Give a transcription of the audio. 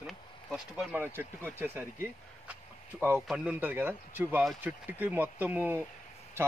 First of all మనం చెట్టుకు వచ్చేసరికి పండు ఉంటుంది కదా, చెట్టుకి మొత్తము.